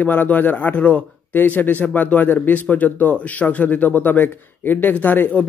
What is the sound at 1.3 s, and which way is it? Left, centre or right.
Speech, left.